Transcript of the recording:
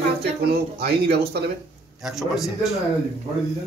কোনো আইনি ব্যবস্থা নেবেন? 100%।